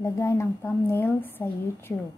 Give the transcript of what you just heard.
Lagay ng thumbnail sa YouTube.